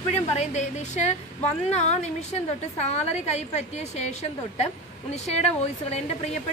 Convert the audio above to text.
എപ്പോഴും പറയും, നിഷ വന്ന ആ നിമിഷം തൊട്ട്, സാലറി കൈപ്പറ്റിയ ശേഷം തൊട്ട് നിഷയുടെ വോയിസുകൾ എന്റെ പ്രിയപ്പെട്ട.